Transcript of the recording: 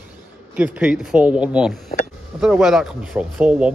Give Pete the 411. I don't know where that comes from. 411.